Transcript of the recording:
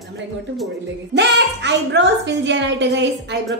നമ്മൾ എങ്ങോട്ടും പോയില്ലേ. നെക്സ്റ്റ് ഐബ്രോസ് ഫിൽ ചെയ്യാനായിട്ട് ഗൈസ് ഐബ്രോ.